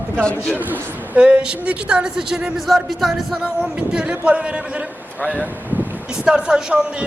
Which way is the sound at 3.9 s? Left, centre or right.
Centre.